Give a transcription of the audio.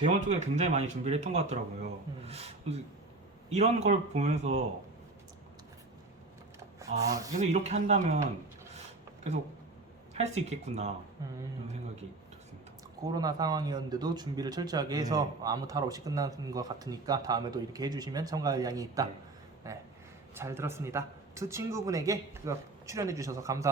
대원 쪽에 굉장히 많이 준비를 했던 것 같더라고요. 그래서 이런 걸 보면서 아, 계속 이렇게 한다면 계속 할 수 있겠구나 이런 생각이 들었습니다. 코로나 상황이었는데도 준비를 철저하게 해서 아무 탈 없이 끝난 것 같으니까 다음에도 이렇게 해주시면 참가할 양이 있다. 네. 네, 잘 들었습니다. 두 친구분에게 출연해 주셔서 감사.